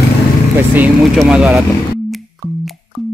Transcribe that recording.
Pues sí, mucho más barato.